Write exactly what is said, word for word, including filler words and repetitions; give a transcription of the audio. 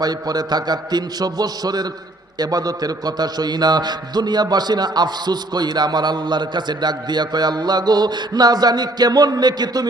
পরে থাকা তিনশো বৎসরের এবাদতের কথা সই না দুনিয়াবাসীরা আফসোস কইরা আমার আল্লাহর কাছে ডাক দিয়া কয়, আল্লাহ গো, না জানি কেমন নেকি তুমি।